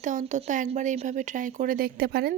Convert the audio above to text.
অন্তত একবার এইভাবে ট্রাই করে দেখতে পারেন।